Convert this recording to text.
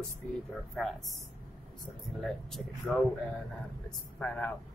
Speed or fast. So let's check it go and let's find out.